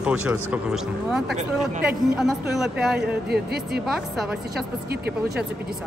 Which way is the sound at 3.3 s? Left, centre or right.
Right.